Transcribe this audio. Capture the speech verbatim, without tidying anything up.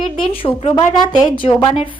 দিন শুক্রবার রাতে জোবানের।